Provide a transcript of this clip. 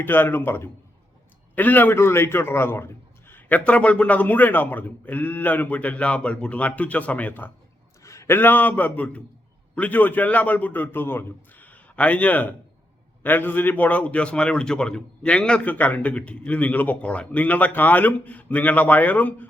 വീട്ടുകാരോടും പറഞ്ഞു, എല്ലാ വീട്ടിലും ലൈറ്റ് ഇടറാന്ന് പറഞ്ഞു. എത്ര ബൾബുണ്ട് അത് മുഴുവൻ ഇടാൻ പറഞ്ഞു. എല്ലാവരും പോയിട്ട് എല്ലാ ബൾബും ഇട്ടു. നട്ടുച്ച സമയത്താണ് എല്ലാ ബൾബും ഇട്ടു. വിളിച്ചു ചോദിച്ചു, എല്ലാ ബൾബും ഇട്ടു എന്ന് പറഞ്ഞു. അതിന് ഇലക്ട്രിസിറ്റി ബോർഡ് ഉദ്യോഗസ്ഥന്മാരെ വിളിച്ചു പറഞ്ഞു, ഞങ്ങൾക്ക് കറണ്ട് കിട്ടി, ഇനി നിങ്ങൾ പൊക്കോളാൻ. നിങ്ങളുടെ കാലും നിങ്ങളുടെ വയറും